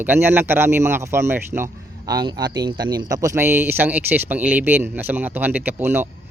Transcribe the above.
Ganyan lang karami mga ka-farmers, no, ang ating tanim. Tapos may isang excess pang 11, nasa mga 200 kapuno.